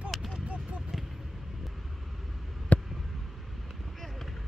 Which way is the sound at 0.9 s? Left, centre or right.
Centre.